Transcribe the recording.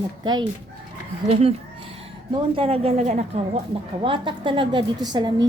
Lagay. Ganun. Noon talaga nakawatak talaga dito sa lamesa.